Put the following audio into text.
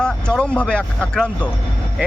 চরমভাবে আক্রান্ত।